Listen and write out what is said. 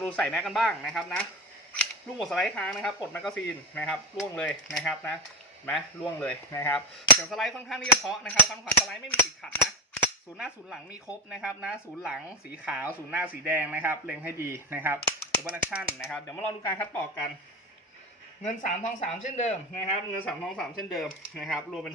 ดูใส่แม็กกันบ้างนะครับนะ ลูกหมดสไลด์ค้างนะครับปลดแมกกาซีนนะครับร่วงเลยนะครับนะเห็นไหมร่วงเลยนะครับเสียงสไลด์ค่อนข้างที่จะเพราะนะครับคำขวัญสไลด์ไม่มีติดขัดนะศูนย์หน้าศูนย์หลังมีครบนะครับนะศูนย์หลังสีขาวศูนย์หน้าสีแดงนะครับเล็งให้ดีนะครับ double action นะครับเดี๋ยวมาลองดูการคัดปลอกกัน เงิน3ทอง3เช่นเดิมนะครับ เงิน3ทอง3เช่นเดิมนะครับรวมเป็น